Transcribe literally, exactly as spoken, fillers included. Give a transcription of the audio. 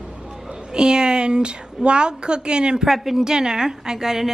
And while cooking and prepping dinner, I got it.